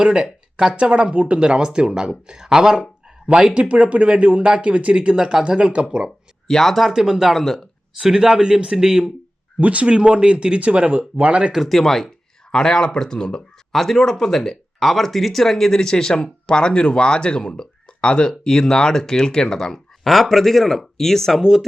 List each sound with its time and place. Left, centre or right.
0.0 s a sound: right
0.8 s speech: right
1.4 s speech: right
3.7 s speech: right
5.1 s speech: centre
6.1 s speech: centre
6.9 s speech: centre
7.3 s speech: centre
8.0 s speech: centre
9.6 s speech: right
9.9 s speech: right
11.7 s speech: centre
13.7 s speech: centre
21.4 s speech: centre